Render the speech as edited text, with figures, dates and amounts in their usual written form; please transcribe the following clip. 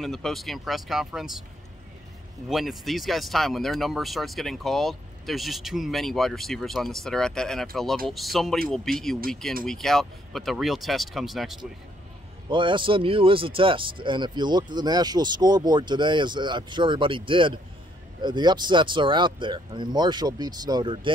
In the post-game press conference, when it's these guys' time, when their number starts getting called, there's just too many wide receivers on this that are at that NFL level. Somebody will beat you week in, week out, but the real test comes next week. Well, SMU is a test, and if you looked at the national scoreboard today, as I'm sure everybody did, the upsets are out there. I mean, Marshall beats Notre Dame.